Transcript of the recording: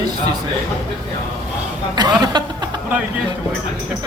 해주실 수 있어요? 뭐라 얘기했는지 모르겠어요.